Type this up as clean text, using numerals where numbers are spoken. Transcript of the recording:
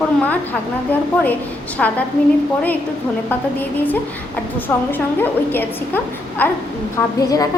মা ঢাকনা দেওয়ার পরে 7-8 মিনিট পরে একটু ধনেপাতা দিয়ে দিয়েছে, আর সঙ্গে সঙ্গে ওই ক্যাপসিকাম আর ভেজে রাখা।